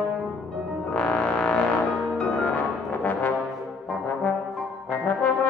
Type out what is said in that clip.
(no speech)